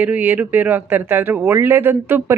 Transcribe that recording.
ಏರುಪೇರು ಆಗ್ತಾ ಇರುತ್ತೆ. ಆದರೆ ಒಳ್ಳೇದಂತೂ.